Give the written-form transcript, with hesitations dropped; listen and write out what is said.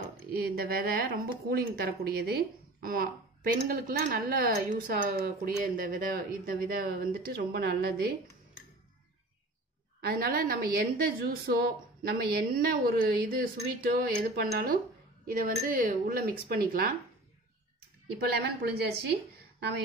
இந்த விதை ரொம்ப கூலிங் தரக்கூடியது. ஆமாம், பெண்களுக்கெல்லாம் நல்ல யூஸ் ஆகக்கூடிய இந்த விதை வந்துட்டு ரொம்ப நல்லது. அதனால நம்ம எந்த ஜூஸோ நம்ம என்ன ஒரு இது ஸ்வீட்டோ எது பண்ணாலும் இதை வந்து உள்ளே மிக்ஸ் பண்ணிக்கலாம். இப்போ லெமன் புழிஞ்சாச்சு. நம்ம.